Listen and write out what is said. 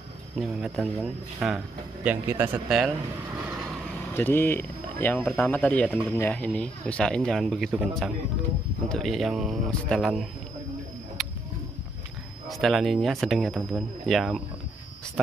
Ini teman-teman. Nah, yang kita setel. Jadi yang pertama tadi ya teman-teman ya, ini usahain jangan begitu kencang. Untuk yang setelan ininya sedang ya teman-teman ya.